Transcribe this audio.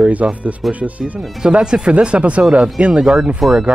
Berries off this bush this season. So that's it for this episode of In the Garden for a Garden.